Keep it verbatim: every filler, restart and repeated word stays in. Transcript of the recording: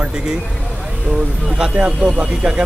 Aunty की। तो दिखाते हैं आपको बाकी क्या क्या।